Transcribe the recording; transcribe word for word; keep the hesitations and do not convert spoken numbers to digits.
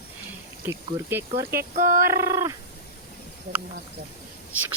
Kekur, kekur, kekur.